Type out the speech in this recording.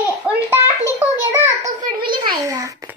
उल्टा आप लिखोगे ना तो फिर भी लिखाएगा।